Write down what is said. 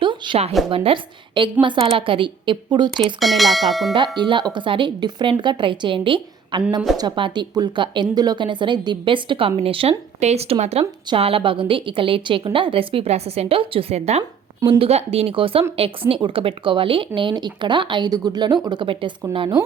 To Shahid wonders. Egg masala curry ఎప్పుడు చేసుకునేలా కాకుండా ఇలా ఒకసారి డిఫరెంట్గా ట్రై చేయండి. అన్నం, చపాతీ, పుల్కా ఎందులోకైనా సరే the best combination. Taste మాత్రం చాలా బాగుంది. ఇక లేట్ చేయకుండా రెసిపీ ప్రాసెస్ ఏంటో చూసేద్దాం. ముందుగా దీనికోసం ఎగ్స్ని ఉడకబెట్టుకోవాలి. నేను ఇక్కడ 5 గుడ్లను ఉడకబెట్టేసుకున్నాను.